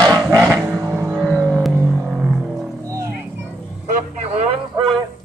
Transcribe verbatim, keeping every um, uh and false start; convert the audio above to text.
Fifty-one point.